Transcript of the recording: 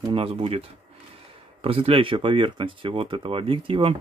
У нас будет просветляющая поверхность вот этого объектива.